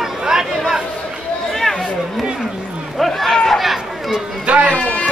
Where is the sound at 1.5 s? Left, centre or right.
Centre.